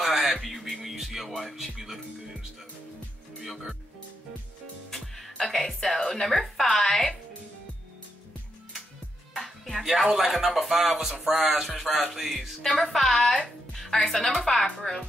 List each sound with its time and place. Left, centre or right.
0.3 s music: centre
3.3 s speech: centre
4.9 s music: centre
5.4 s a woman's voice: centre
9.3 s speech: centre
12.8 s speech: centre
13.3 s music: centre
14.0 s speech: centre